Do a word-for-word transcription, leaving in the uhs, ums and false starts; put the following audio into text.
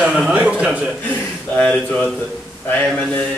Än han har gjort kanske? Nej, det tror jag inte. Nej, men.